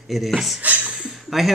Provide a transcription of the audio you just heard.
It is. I have.